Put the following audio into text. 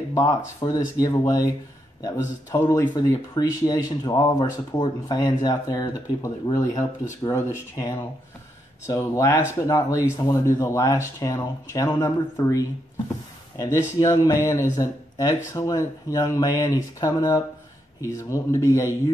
Box for this giveaway. That was totally for the appreciation to all of our support and fans out there, the people that really helped us grow this channel. So last but not least, I want to do the last channel, channel number 3. And this young man is an excellent young man. He's coming up. He's wanting to be a